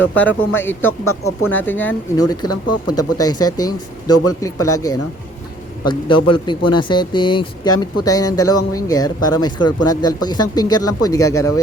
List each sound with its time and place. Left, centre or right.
0.1 s speech: centre
0.9 s speech: left
1.5 s speech: centre
5.8 s a man's voice: centre